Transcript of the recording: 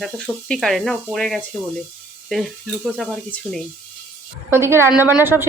এটা তো সত্যিকারের না, ও পড়ে গেছে বলে, লুকোচাপার কিছু নেই। ওদিকে রান্নাবান্না সব।